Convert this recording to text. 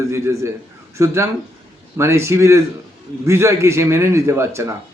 জিতেছে। সুতরাং মানে শিবিরের বিজয়কে সে মেনে নিতে পারছে না।